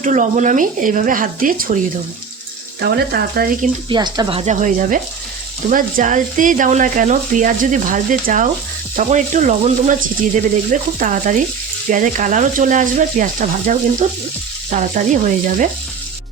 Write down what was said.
একটু লবণ আমি এইভাবে হাত দিয়ে ছড়িয়ে দেবো, তাহলে তাড়াতাড়ি কিন্তু পেঁয়াজটা ভাজা হয়ে যাবে। তোমরা যাতেই দাও না কেন, পেঁয়াজ যদি ভাজতে চাও তখন একটু লবণ তোমরা ছিটিয়ে দেবে, দেখবে খুব তাড়াতাড়ি পেঁয়াজের কালারও চলে আসবে, পেঁয়াজটা ভাজাও কিন্তু তাড়াতাড়ি হয়ে যাবে।